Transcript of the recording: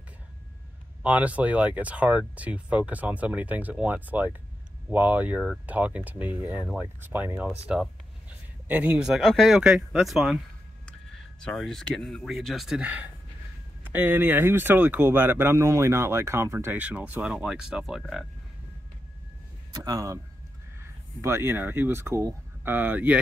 Honestly, like, it's hard to focus on so many things at once, like while you're talking to me and like explaining all this stuff. And he was like, okay, that's fine. Sorry, just getting readjusted. And yeah, he was totally cool about it, but I'm normally not like confrontational, so I don't like stuff like that. But you know, he was cool. Yeah,